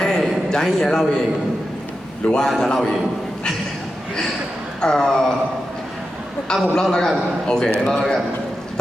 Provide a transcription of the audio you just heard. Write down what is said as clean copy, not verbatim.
จะให้เฮียเล่าเอง หรือว่าจะเล่าเอง อ่ะผมเล่าแล้วกัน โอเค เล่าแล้วกัน